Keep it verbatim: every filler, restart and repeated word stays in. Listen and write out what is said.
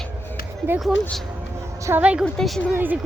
দেখুন সবাই ঘুরতে এসেছে। এই যে।